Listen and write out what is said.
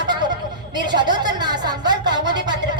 మీరు చదువుతున్న సంవాద్ కౌముది పత్రిక.